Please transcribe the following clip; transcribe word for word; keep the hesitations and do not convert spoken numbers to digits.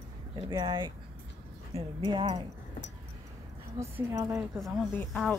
It'll be all right. It'll be all right. I will see y'all later because I'm gonna be out.